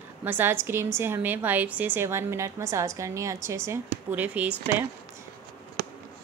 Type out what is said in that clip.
Massage cream से हमें 5 से 7 मिनट मसाज करनी है अच्छे से पूरे फेस पे।